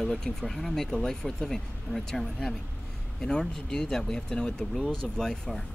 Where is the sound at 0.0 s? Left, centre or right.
Centre.